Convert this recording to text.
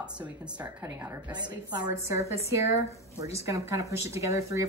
So we can start cutting out our biscuits. Lightly floured surface here. We're just gonna kind of push it together 3 or